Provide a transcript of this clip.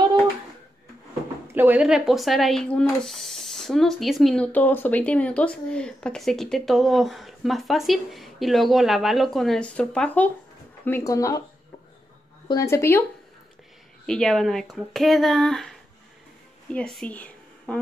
Lo voy a reposar ahí unos 10 minutos o 20 minutos para que se quite todo más fácil. Y luego lavarlo con el estropajo, con el cepillo. Y ya van a ver cómo queda. Y así.